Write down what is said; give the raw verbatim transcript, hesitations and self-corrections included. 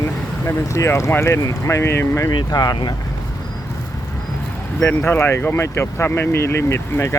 ในบัญชีออกมาเล่นไม่มีไม่มีทางนะ เล่นเท่าไหร่ก็ไม่จบถ้าไม่มี limit ในการ